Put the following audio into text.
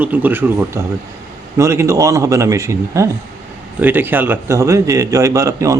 নতুন করে শুরু করতে হবে, নাহলে কিন্তু অন হবে না মেশিন। হ্যাঁ, তো এটা খেয়াল রাখতে হবে যে জয়বার আপনি অন।